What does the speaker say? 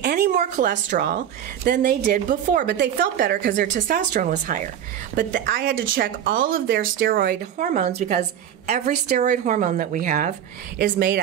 Any more cholesterol than they did before, but they felt better because their testosterone was higher. But I had to check all of their steroid hormones because every steroid hormone that we have is made